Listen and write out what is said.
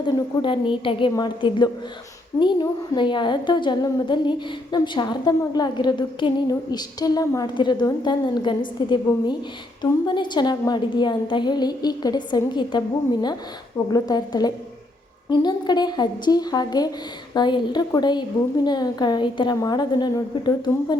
ಕೂಡ ನೀಟಾಗೆ ಮಾಡ್ತಿದ್ಲು. ನೀನು ಯಾವುದೋ ಜನ್ಮದಲ್ಲಿ ನಮ್ಮ ಶಾರದಾ ಮಗಳಾಗಿರೋದಕ್ಕೆ ನೀನು ಇಷ್ಟೆಲ್ಲ ಮಾಡ್ತಿರೋದು ಅಂತ ನನಗನ್ನಿಸ್ತಿದೆ ಭೂಮಿ, ತುಂಬಾ ಚೆನ್ನಾಗಿ ಮಾಡಿದೀಯಾ ಅಂತ ಹೇಳಿ ಈ ಕಡೆ ಸಂಗೀತ ಭೂಮಿನ ಹೊಗಳುತ್ತಾ ಇರ್ತಾಳೆ. ಇನ್ನೊಂದು ಕಡೆ ಅಜ್ಜಿ ಹಾಗೆ ಎಲ್ಲರೂ ಕೂಡ ಈ ಭೂಮಿನ ಈ ಥರ ಮಾಡೋದನ್ನು ನೋಡಿಬಿಟ್ಟು ತುಂಬಾ.